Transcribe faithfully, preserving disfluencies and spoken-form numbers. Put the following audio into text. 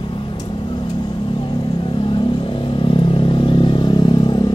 (no speech)